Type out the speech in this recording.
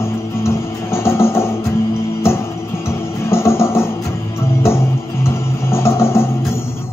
(no speech)